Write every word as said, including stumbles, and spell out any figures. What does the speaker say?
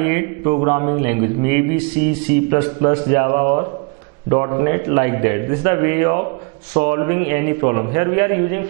Programming language, maybe C, C plus plus, Java or dot net, like that. This is the way of solving any problem. Here we are using.